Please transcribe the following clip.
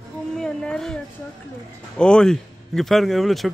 உண்மையா நிறைய சாக்லேட். ஓய், இங்க பாருங்க எவ்வளோ.